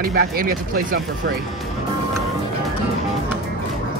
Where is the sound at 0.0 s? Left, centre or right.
Right.